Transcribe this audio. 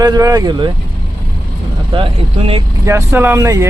बऱ्याच वेळा गेलोय. आता इथून एक जास्त लांब नाही आहे.